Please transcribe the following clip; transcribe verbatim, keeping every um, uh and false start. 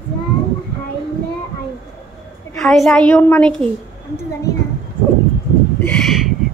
হাইলে আইন। হাইলাইয়ন মানে কি? আমি তো জানি না।